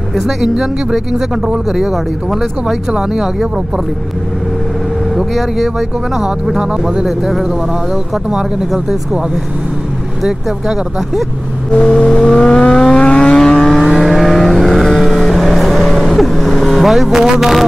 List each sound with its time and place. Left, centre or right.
0.6 s speech: centre
5.1 s speech: centre
10.2 s speech: centre
11.7 s vehicle: centre
13.7 s vehicle: centre